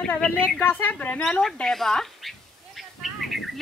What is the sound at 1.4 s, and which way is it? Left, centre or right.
Speech, centre.